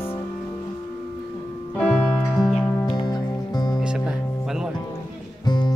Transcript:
Isa pa. One more.